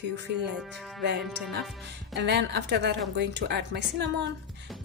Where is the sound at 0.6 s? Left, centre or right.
Centre.